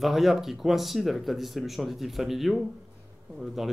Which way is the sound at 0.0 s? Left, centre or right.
Centre.